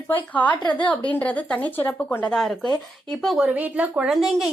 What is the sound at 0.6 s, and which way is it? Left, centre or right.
Speech, left.